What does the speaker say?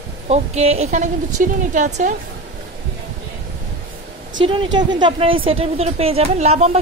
ওকে, এখানে কিন্তু চিরুনিটা আছে, চিরুনিটাও কিন্তু আপনারা এই সেটের ভিতরে পেয়ে যাবেন। লাবাম্বা।